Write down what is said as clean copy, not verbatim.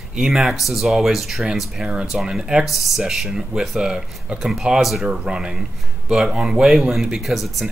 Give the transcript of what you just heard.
Emacs is always transparent on an X session with a compositor running, but on Wayland, because it's an